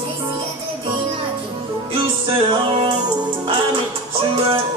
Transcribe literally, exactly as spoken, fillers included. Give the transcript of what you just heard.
You say I'm wrong, I mean you right.